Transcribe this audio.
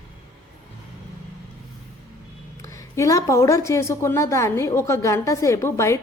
ఇలా పౌడర్ చేసుకున్న దాన్ని ఒక గంట సేపు బయట